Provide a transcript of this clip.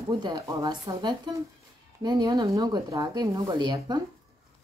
Bude ova salveta. Meni je ona mnogo draga i mnogo lijepa.